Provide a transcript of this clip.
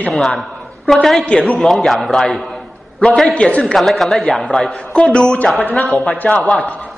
ทำงาน เราจะให้เกียรติลูกน้องอย่างไร เราจะให้เกียรติซึ่งกันและกันได้อย่างไร ก็ดูจากพระวจนะของพระเจ้าว่า